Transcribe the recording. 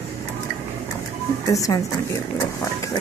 This one's going to be a little hard because I